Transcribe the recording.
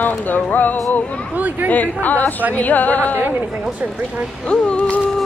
The road. Well, like during free time, I mean, we're not doing anything else during free time. Ooh.